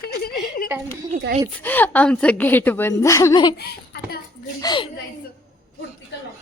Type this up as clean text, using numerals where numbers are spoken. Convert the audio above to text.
Guys, आमचं gate बंद झालंय. आता घरी कसं जायचं?